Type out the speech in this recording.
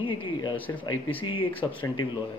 है कि सिर्फ आईपीसी ही एक सब्सटेंटिव लॉ है।